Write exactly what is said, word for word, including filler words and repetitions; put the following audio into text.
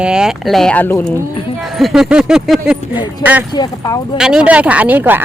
แลอรุณ อ่ะ เชียร์กระเป๋าด้วย อันนี้ด้วยค่ะ อันนี้ก่อน.